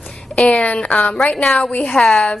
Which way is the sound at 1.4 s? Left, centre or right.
Centre.